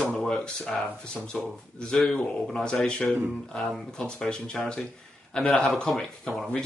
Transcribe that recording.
Someone that works for some sort of zoo or organisation, conservation charity, and then I have a comic come on, and we